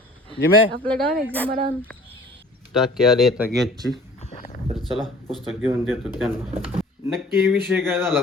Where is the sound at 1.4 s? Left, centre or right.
Right.